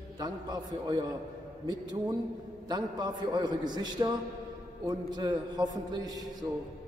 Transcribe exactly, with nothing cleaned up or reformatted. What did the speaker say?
Dankbar für euer Mittun, dankbar für eure Gesichter und äh, hoffentlich, so.